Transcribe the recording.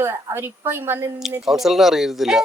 അവരിപ്പോ വന്ന് നിന്നിട്ട് കൗൺസിലറിനെ അറിയത്തില്ല.